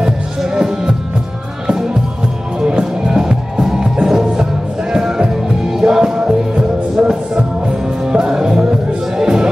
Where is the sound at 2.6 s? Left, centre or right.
Centre.